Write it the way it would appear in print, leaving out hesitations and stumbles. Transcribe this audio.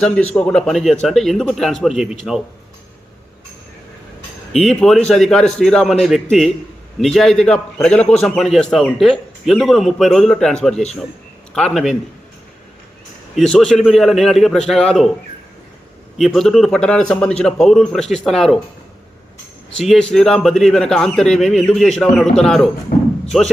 తీసుకోకుండా పని చేస్తా అంటే ఎందుకు ట్రాన్స్ఫర్ చేయించినావు? ఈ పోలీస్ అధికారి శ్రీరామ్ అనే వ్యక్తి నిజాయితీగా ప్రజల కోసం పనిచేస్తూ ఉంటే ఎందుకు నువ్వు 30 రోజుల్లో ట్రాన్స్ఫర్ చేసినావు? కారణం ఏంది? ఇది సోషల్ మీడియాలో నేను అడిగే ప్రశ్న కాదు. ఈ ప్రొద్దుటూరు పట్టణానికి సంబంధించిన పౌరులు ప్రశ్నిస్తున్నారు. సిఐ శ్రీరామ్ బదిలీ వెనక ఆంతర్యమేమి, ఎందుకు చేసినావని అడుగుతున్నారు. సోషల్